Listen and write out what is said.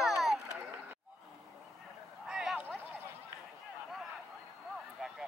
Back up.